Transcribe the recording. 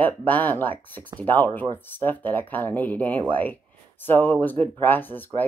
Up buying like $60 worth of stuff that I kind of needed anyway. So it was good prices, great.